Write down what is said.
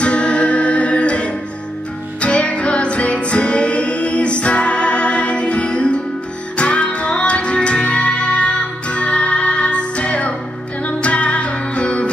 Lips, yeah, 'cause they taste like you. I wanna drown myself in a bottle of